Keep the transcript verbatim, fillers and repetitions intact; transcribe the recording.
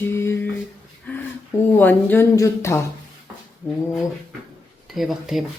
오, 완전 좋다. 오, 대박, 대박.